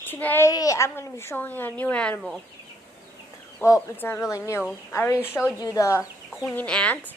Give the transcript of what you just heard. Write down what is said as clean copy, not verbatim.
Today I'm going to be showing you a new animal. Well, it's not really new. I already showed you the queen ant.